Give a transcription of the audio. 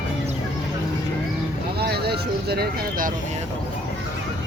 বাবা, এদের সূর্যের এখানে দারুণ ইয়ে হবে।